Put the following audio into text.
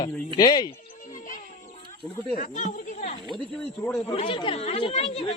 டேய். ஒதுக்கி வை, சூட எப்படி?